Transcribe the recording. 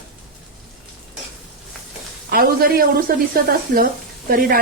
आळू जरी एवढंसं दिसत असलं तरी.